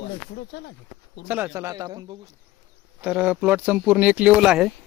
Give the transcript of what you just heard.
चला चला, आता आपण बघू. तर प्लॉट संपूर्ण एक लेवल आहे.